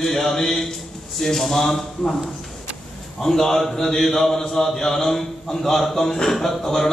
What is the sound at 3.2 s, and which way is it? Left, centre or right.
A man's voice, centre.